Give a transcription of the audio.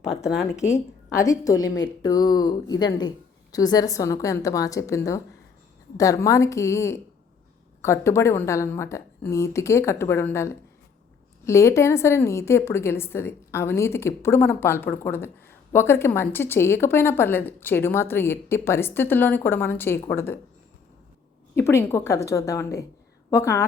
పతనానికి అది తొలిమెట్టు. ఇదండి. చూసారా శునకం ఎంత బాగా చెప్పిందో. ధర్మానికి కట్టుబడి ఉండాలన్నమాట, నీతికే కట్టుబడి ఉండాలి. లేట్ అయినా సరే నీతి ఎప్పుడు గెలుస్తుంది. అవినీతికి ఎప్పుడు మనం పాల్పడకూడదు. ఒకరికి మంచి చేయకపోయినా పర్లేదు, చెడు మాత్రం ఎట్టి పరిస్థితుల్లోని కూడా మనం చేయకూడదు. ఇప్పుడు ఇంకో కథ చూద్దామండి. ఒక